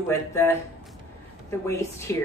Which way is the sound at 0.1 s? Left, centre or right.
Centre.